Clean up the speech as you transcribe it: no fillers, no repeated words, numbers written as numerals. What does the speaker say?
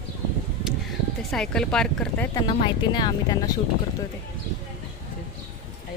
ते cycle park करतायत, त्यांना माहिती नाही आम्ही त्यांना शूट करतो ते.